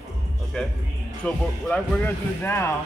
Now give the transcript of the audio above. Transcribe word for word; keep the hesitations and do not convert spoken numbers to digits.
Okay? So what, what I, we're gonna do now.